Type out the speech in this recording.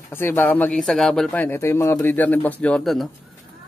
Kasi baka maging sagabal pa yun. Ito yung mga breeder ni Boss Jordan, no?